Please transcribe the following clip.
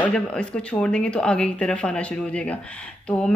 और जब इसको छोड़ देंगे तो आगे की तरफ आना शुरू हो जाएगा। तो।